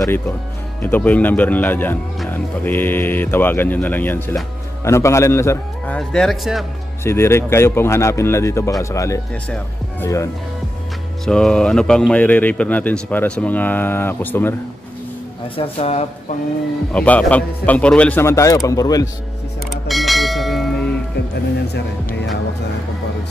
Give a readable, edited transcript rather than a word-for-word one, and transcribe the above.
Rito. Ito po yung number nila dyan. Yan, pakitawagan nyo na lang yan sila. Anong pangalan nila, sir? Derek, sir. Si Derek. Kayo pong hanapin nila dito baka sakali. Yes, sir. Ayun. So, ano pang may re-repair natin para sa mga customer? Sir, sa pang... O, pang four wheels naman tayo, pang four wheels. Si Sir Atan na po, sir, yung may ano niyan, sir, eh, may hawak sa pang four.